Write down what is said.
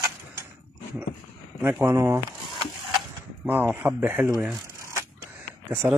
مكونو معه حبة حلوة كسرت.